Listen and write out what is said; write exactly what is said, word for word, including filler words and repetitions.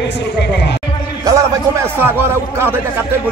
Galera, vai começar agora o carro da categoria.